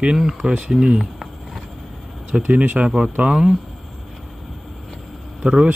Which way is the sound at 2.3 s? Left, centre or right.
Right.